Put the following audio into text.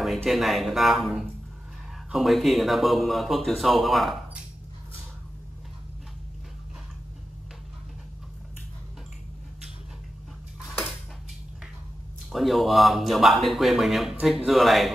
Mình trên này người ta không mấy khi người ta bơm thuốc trừ sâu các bạn ạ. Có nhiều bạn lên quê mình em thích dưa này.